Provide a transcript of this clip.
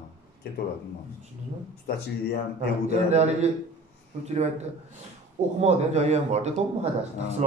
Ketaveradi. Tushundingizmi? Ustachilikni ham. Endi haligi ko'pchilik aytdi, o'qimoq degan joyi ham borda, ko'pmi hadasi tahsil.